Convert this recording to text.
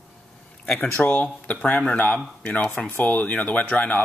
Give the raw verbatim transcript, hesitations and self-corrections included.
And control the parameter knob, you know, from full, you know, the wet dry knob.